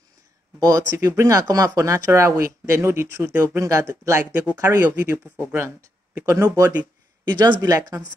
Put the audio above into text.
But if you bring her come out for natural way, they know the truth. They'll bring out, like, they go carry your video put for ground because nobody, it just be like cancer.